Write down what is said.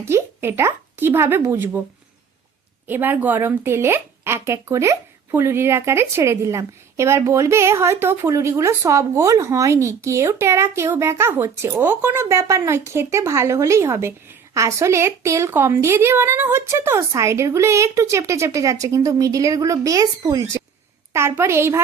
কি এটা কিভাবে বুঝবো? এবার গরম তেলে এক এক করে ফুলুরির আকারে ছেড়ে দিলাম। এবার বলবে হয়তো ফুলুরিগুলো সব গোল হয়নি, কেউ টেরা কেউ ব্যাঁকা হচ্ছে। ও কোনো ব্যাপার নয়, খেতে ভালো হলেই হবে। আসলে তেল কম দিয়ে দিয়ে বানানো হচ্ছে তো সাইডেরগুলো একটু চেপটে চেপটে যাচ্ছে, কিন্তু মিডিলেরগুলো বেশ ফুলছে। তারপর এইভাবে।